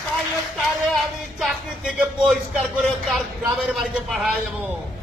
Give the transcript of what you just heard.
তাইলে তারে আমি চাকরি থেকে বহিষ্কার করে তার গ্রামের বাড়িতে পাঠায় দেবো।